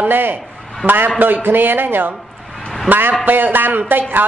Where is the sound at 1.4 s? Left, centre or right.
Right.